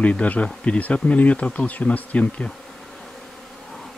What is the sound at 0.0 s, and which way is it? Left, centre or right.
Speech, left.